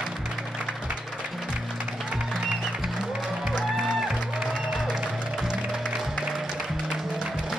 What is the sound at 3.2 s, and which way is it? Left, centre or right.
Music, right.